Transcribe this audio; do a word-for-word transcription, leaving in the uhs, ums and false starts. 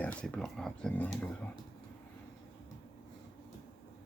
ดสิบหรอกนะครับเส้นนี้ดู